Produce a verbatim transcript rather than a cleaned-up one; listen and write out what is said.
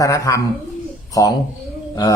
ฒนธรรม ของเอ่อ